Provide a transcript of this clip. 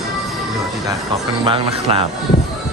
เดี๋ยวที่ดากอล์ฟกันบ้างนะครับ